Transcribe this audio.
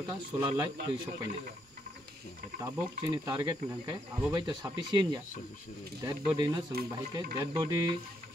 Solar light tui sokpainai. Tabuk chini target hingkhe abo bai to sufficient ya. Dead body no chwng bahai khe dead body.